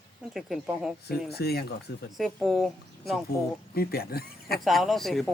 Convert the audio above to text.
มันสิขึ้นป.6 ซื้อ นี่ล่ะ ซื้อหยังก่อนซื้อเพิ่น ซื้อปูน้องปู มีแปด ลูกสาวเราซื้อปู